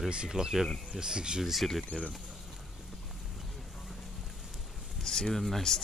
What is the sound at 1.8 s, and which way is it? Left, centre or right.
Speech, left.